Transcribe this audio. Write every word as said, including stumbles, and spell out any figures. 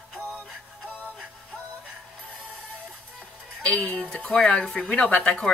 Hey, the choreography. We know about that choreography.